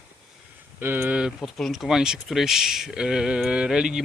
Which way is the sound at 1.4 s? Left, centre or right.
Centre.